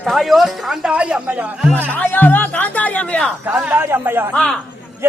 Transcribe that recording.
தாயோ காந்தாரி அம்மையார். தாயாரோ காந்தாரி அம்மையா. காந்தாரி அம்மையார்.